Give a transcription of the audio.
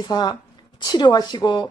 치료하시고.